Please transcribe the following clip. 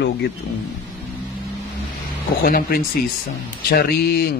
Lugit. Kuko ng prinsesa. Charing.